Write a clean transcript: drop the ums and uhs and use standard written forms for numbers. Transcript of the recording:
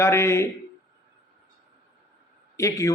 ત્યારે એક.